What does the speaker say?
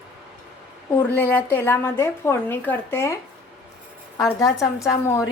उरलेल्या तेलामध्ये फोडणी करते. अर्धा चमचा मोहरी.